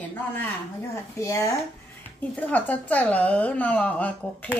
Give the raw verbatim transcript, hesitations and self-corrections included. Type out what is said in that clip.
Nó nè, họ cho hạt tía thì cứ họ cho chơi lỡ nó là cuộc.